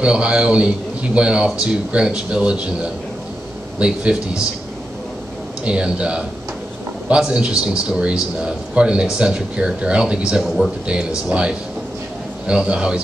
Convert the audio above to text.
In Ohio, and he went off to Greenwich Village in the late 50s. And lots of interesting stories, and quite an eccentric character. I don't think he's ever worked a day in his life. I don't know how he's